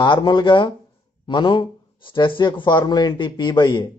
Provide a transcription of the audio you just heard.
నార్మల్గా మనం స్ట్రెస్ యొక్క ఫార్ములా ఏంటి? P by A.